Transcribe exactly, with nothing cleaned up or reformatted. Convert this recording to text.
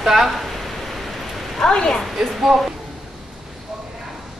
Tá? Oh yeah. Jis buvo.